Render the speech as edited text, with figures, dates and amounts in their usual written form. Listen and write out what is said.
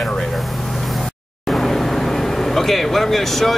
Generator. Okay, what I'm going to show